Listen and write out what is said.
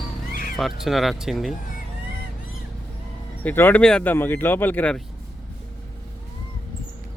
Fortuner వచ్చింది. ఇటు road మీద వద్దాం, ఇటు లోపలికి రారి.